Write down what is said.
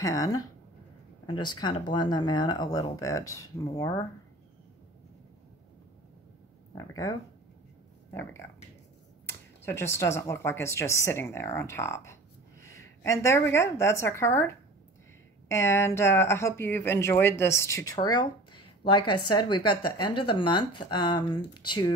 Pen and just kind of blend them in a little bit more. There we go. There we go. So it just doesn't look like it's just sitting there on top. And there we go. That's our card. And I hope you've enjoyed this tutorial. Like I said, we've got the end of the month to